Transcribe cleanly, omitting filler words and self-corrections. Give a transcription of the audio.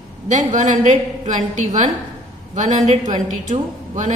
Then 121, 122,